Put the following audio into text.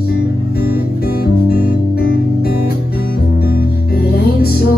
It ain't so.